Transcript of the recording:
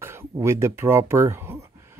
With the proper.